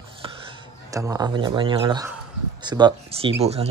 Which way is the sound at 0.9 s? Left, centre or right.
Centre.